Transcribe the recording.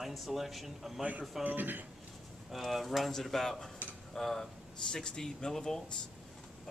Line selection. A microphone runs at about 60 millivolts.